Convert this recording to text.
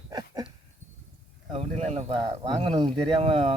அப்படிலாம் இல்லைப்பா, வாங்கணும் தெரியாமல்.